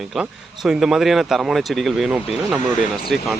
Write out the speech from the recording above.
வாங்கிக்கலாம். ஸோ இந்த மாதிரியான தரமான செடிகள் வேணும் அப்படின்னா நம்மளுடைய நர்சரி கான்டாக்ட்.